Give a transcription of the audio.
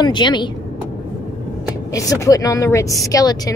Jimmy. It's a putting on the Ritz skeleton.